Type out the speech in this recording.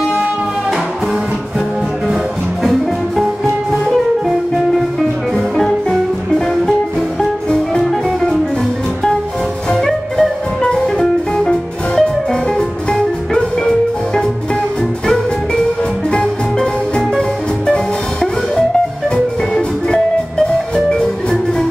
(no speech)